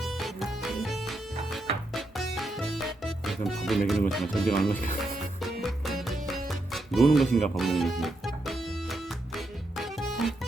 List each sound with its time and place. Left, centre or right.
0.0 s music: centre